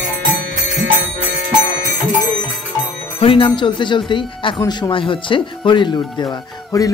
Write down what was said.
হরিনাম চলতে চলতেই এখন সময় হচ্ছে হরিলুট দেওয়া। হরি।